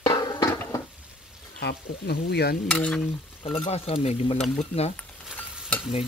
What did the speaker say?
Half cook na ho yan. Yung kalabasa medyo malambot na at medyo